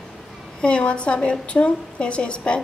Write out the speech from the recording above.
Hey, what's up YouTube? This is Ben.